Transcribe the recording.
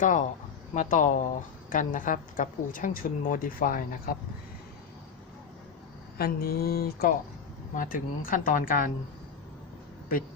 ก็มาต่อกันนะครับกับอู่ช่างชุน Modify นะครับ อันนี้ก็มาถึงขั้นตอนการ ปิด